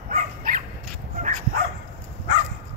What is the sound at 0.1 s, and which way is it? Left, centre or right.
Dog, right.